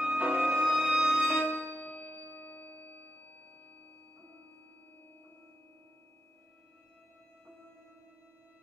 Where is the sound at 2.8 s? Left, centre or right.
Left.